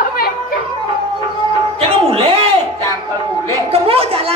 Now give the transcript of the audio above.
Jangan mulih. Cang kal mulih. Kemu jalan.